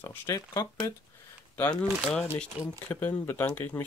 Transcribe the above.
Auch steht, Cockpit. Dann nicht umkippen, bedanke ich mich.